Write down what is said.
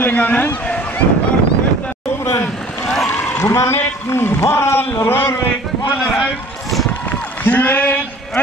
Nummer 19, Harald Rørvik Vallerhaug. 21.